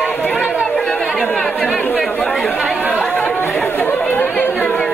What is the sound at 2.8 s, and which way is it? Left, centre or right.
Chatter, left.